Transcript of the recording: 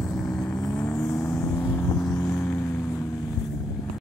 (no speech)